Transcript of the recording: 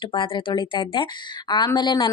ಪಾತ್ರೆ ತೊಳಿತಾ ಇದ್ದೆ. ಆಮೇಲೆ ನಾನು.